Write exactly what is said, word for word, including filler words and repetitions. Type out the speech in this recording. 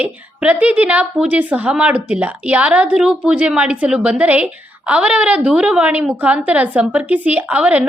ಪ್ರತಿದಿನ ಪೂಜೆ ಸಹ ಮಾಡುತ್ತಿಲ್ಲ. ಯಾರಾದರೂ ಪೂಜೆ ಮಾಡಿಸಲು ಬಂದರೆ ಅವರವರ ದೂರವಾಣಿ ಮುಖಾಂತರ ಸಂಪರ್ಕಿಸಿ ಅವರನ್ನು.